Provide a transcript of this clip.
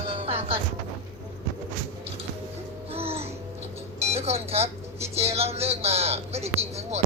วางก่อน ทุกคนครับที่เจเล่าเรื่องมาไม่ได้จริงทั้งหมด